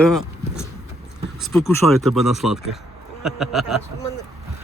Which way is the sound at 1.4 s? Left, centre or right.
Centre.